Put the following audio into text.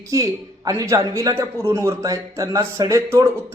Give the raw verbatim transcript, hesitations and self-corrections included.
की आणि जान्हवीला त्या पुरून उरतायत, त्यांना सडेतोड उत्तर.